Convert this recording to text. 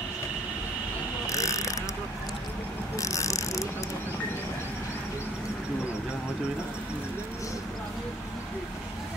যেরকম হয়েছে ওইটা।